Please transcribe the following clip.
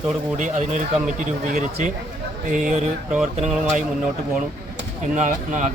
കൂടി അതിനൊരു കമ്മിറ്റി രൂപീകരിച്ച് ഈ ഒരു പ്രവർത്തനങ്ങളുമായി മുന്നോട്ട് പോകണം എന്ന.